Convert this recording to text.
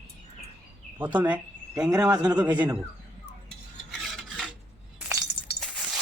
প্রথমে ট্যাংরা মাছগুলোকে ভেজে নেব।